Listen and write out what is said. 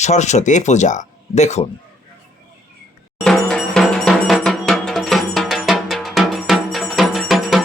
সরস্বতী পূজা। দেখুন।